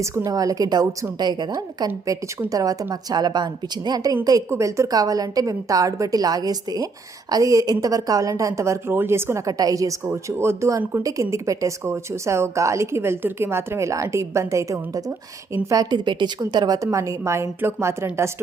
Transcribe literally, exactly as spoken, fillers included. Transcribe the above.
తీసుకున్న వాళ్ళకి డౌట్స్ ఉంటాయి కదా, కానీ పెట్టించుకున్న తర్వాత మాకు చాలా బాగా అనిపించింది. అంటే ఇంకా ఎక్కువ వెలుతురు కావాలంటే మేము తాడు బట్టి లాగేస్తే అది ఎంతవరకు కావాలంటే అంతవరకు రోల్ చేసుకుని అక్కడ టై చేసుకోవచ్చు. వద్దు అనుకుంటే కిందికి పెట్టేసుకోవచ్చు. సో గాలికి వెలుతురుకి మాత్రం ఎలాంటి ఇబ్బంది అయితే ఉండదు. ఇన్ఫ్యాక్ట్ ఇది పెట్టించుకున్న తర్వాత మన మా ఇంట్లోకి మాత్రం డస్ట్.